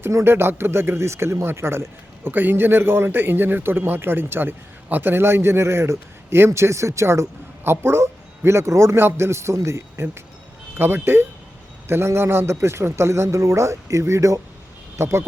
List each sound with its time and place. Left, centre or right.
0.3 s speech: right
2.3 s a man's voice: right
14.9 s speech: right